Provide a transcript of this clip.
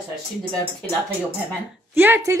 Şimdi ben tel atıyorum hemen. Diğer teli.